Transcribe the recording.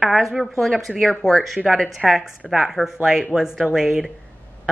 As we were pulling up to the airport, she got a text that her flight was delayed.